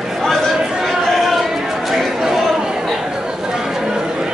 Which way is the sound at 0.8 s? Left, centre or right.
Centre.